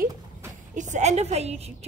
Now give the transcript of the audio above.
It's the end of her YouTube.